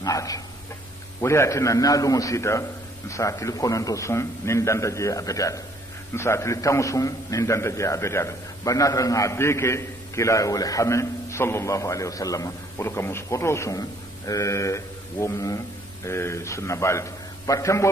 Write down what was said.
Ŋa a ke. Wo le ye a tinna niŋ a luŋo siita, n si a tili 9 suŋ, niŋ n danta jee a beteyaata. N si a tili 10 suŋ, niŋ n danta jee a beteyaata. Bari niŋ a tara ŋa a bee ke, Kiilaa ye wo le hame, sallallahu alayhi wa sallam, woto ka musu kotoo suŋ, wo mu sunna baa le ti. Bari temboo.